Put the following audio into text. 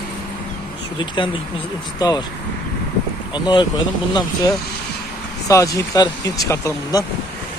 Şurada iki tane de Hint mısık daha var. Onları koyalım. Bundan sonra sadece Hint çıkartalım bundan.